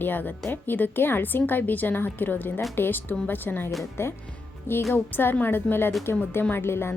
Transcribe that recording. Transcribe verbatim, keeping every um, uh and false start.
ಆಗುತ್ತೆ. ಇದಕ್ಕೆ ಹಳಸಿನಕಾಯಿ ಬೀಜನ ಹಾಕಿರೋದ್ರಿಂದ ಟೇಸ್ಟ್ ತುಂಬ ಚೆನ್ನಾಗಿರುತ್ತೆ. ಈಗ ಉಪ್ಸಾರು ಮಾಡಿದ್ಮೇಲೆ ಅದಕ್ಕೆ ಮುದ್ದೆ ಮಾಡಲಿಲ್ಲ.